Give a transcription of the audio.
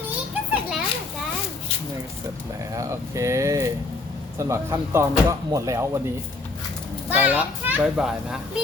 นี้ก็เสร็จแล้วเหมือนกัน นี่เสร็จแล้ว โอเค สำหรับขั้นตอนก็หมดแล้ววันนี้ ไปละ bye bye นะ